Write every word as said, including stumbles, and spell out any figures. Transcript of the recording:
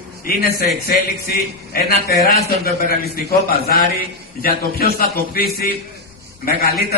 Είναι σε εξέλιξη ένα τεράστιο νεοϊμπεριαλιστικό παζάρι για το ποιος θα αποκτήσει μεγαλύτερο.